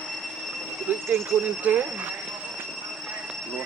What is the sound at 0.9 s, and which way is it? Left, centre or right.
Speech, right.